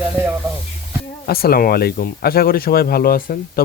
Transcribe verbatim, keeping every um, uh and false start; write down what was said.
আসসালামু আলাইকুম, আশা করি সবাই ভালো আছেন। তো।